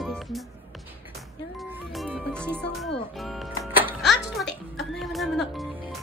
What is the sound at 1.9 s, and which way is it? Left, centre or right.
Music, centre.